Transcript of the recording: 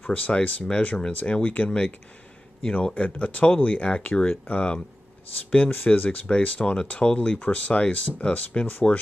Precise measurements, and we can make, you know, a totally accurate spin physics based on a totally precise spin force.